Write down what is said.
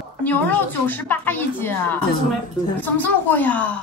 牛肉98一斤啊？怎么这么贵呀？